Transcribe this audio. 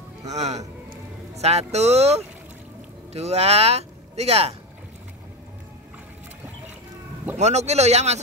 Heeh. 1, 2, 3. Ngono kuwi lho ya, Mas.